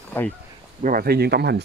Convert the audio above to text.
Đây, các bạn thấy những tấm hình.